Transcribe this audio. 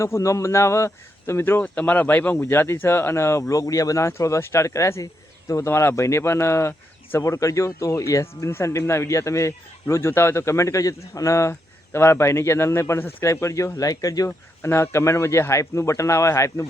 ખૂબ નામ બનાવે. તો મિત્રો, તમારા ભાઈ પણ ગુજરાતી છે અને બ્લોગ વિડીયો બનાવવા થોડો સ્ટાર્ટ કર્યા છે, તો તમારા ભાઈને પણ સપોર્ટ કરજો. તો યસ બિન્સન ટીમના વિડીયો તમે રોજ જોતા હોય તો કમેન્ટ કરજો અને તમારા ભાઈની ચેનલને પણ સબસ્ક્રાઈબ કરજો, લાઇક કરજો અને કમેન્ટમાં જે હાઇપનું બટન આવે, હાઇપનું.